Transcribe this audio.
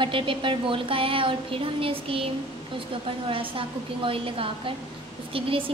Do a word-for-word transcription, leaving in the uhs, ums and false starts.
Butter paper वो लगाया है और फिर हमने उसकी उसके ऊपर थोड़ा सा कुकिंग ऑयल लगाकर उसकी ग्रीसिंग।